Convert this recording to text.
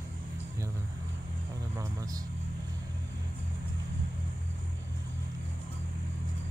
The other mamas.